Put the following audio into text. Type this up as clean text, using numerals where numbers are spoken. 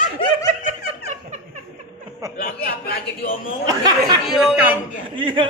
Lagi apa aja diomongin di videoin. Iya.